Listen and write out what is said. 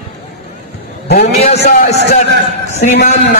भूमियासा stud Shriman.